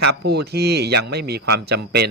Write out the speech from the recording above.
ครับผู้ที่ยังไม่มีความจำเป็น